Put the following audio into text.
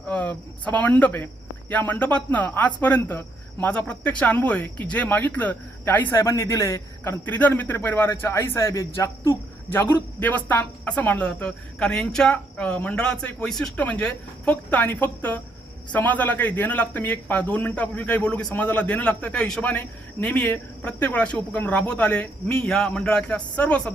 सभामंडप आहे. या मंडपातनं आजपर्यंत माझा प्रत्यक्ष अनुभव आहे की जे मागितलं ते आईसाहेबांनी दिले. कारण त्रिदल मित्र परिवाराच्या आईसाहेब हे जागृत देवस्थान असं मानलं जातं. कारण यांच्या मंडळाचं एक वैशिष्ट्य म्हणजे फक्त आणि फक्त समाजाला काही देणं लागतं. मी एक 2 मिनिटापूर्वी काही बोलू की समाजाला देणं लागतं, त्या हिशोबाने नेहमी हे प्रत्येक वेळा असे उपक्रम राबवत आले. मी ह्या मंडळातल्या सर्व सदस्य.